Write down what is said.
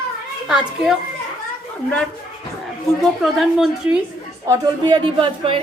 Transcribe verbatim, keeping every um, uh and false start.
আজকে আমরা পূর্ব প্রধানমন্ত্রী অটল বিহারী বাজপেয়ীর।